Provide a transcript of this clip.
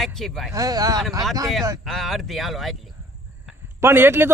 આખી ભાઈ અને માથે આ અડધી હાલો આટલી. પણ એટલી તો.